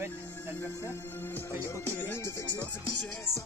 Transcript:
L'adversaire, quand il est contre le ring, d'accord?